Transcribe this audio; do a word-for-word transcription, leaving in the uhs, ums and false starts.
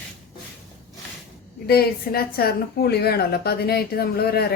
ഈ ഡേറ്റ്സിന് അച്ചാറിന് പുളി വേണമല്ലോ, അപ്പം അതിനായിട്ട് നമ്മൾ ഒരു അര